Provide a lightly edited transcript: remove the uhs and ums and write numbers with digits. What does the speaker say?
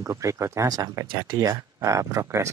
Minggu berikutnya sampai jadi ya progres.